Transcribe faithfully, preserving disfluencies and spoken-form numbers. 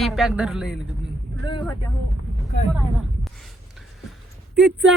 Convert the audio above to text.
Pack धरलं. लय होत्या हो. तिचा.